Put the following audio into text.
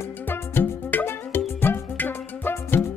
(no speech)